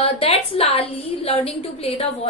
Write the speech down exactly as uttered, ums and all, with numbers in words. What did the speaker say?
That's Lali learning to play the.